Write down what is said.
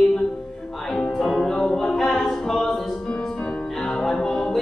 I don't know what has caused this curse, but now I'm always.